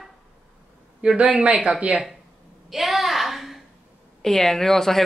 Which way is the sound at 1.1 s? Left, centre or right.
Right.